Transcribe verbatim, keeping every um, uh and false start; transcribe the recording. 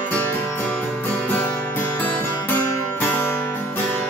(no speech)